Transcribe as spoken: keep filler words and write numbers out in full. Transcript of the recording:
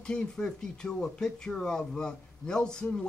nineteen fifty-two, a picture of uh, Nelson.